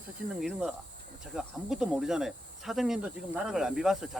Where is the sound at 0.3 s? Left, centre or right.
Centre.